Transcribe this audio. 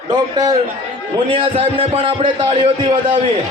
Doctor મુનિયા સાહેબને પણ આપણે તાળીઓથી વધાવીએ.